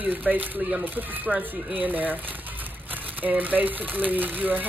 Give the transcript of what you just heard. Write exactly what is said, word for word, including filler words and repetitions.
Is basically, I'm gonna put the scrunchie in there, and basically you'll